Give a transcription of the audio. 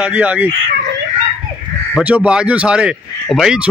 आ गई, आ गई। बच्चों, भाग जाओ सारे। ओ भाई।